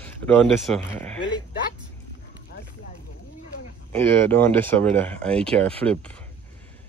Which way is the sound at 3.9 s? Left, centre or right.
Centre.